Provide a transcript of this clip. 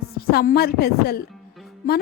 Summer special.